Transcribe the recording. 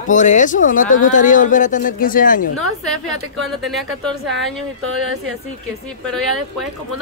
Por eso, ¿no te gustaría volver a tener 15 años? No sé, fíjate que cuando tenía 14 años y todo, yo decía sí, que sí, pero ya después, como no.